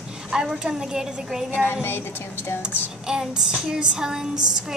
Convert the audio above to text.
I worked on the gate of the graveyard. And I made the tombstones. And here's Helen's grave.